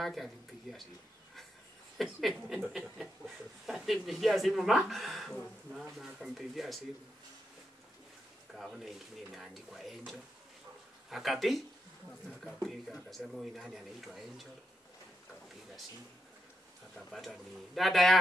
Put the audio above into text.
Yake alimpigia simu. Alimpigia simu mama akampigia simu, kaona ingine imeandikwa Angel, akapiga akasema huyu nani anaitwa Angel, akapiga simu akapata ni dada yake.